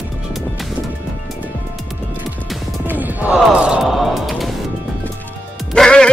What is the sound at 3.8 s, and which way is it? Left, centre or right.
Music, centre.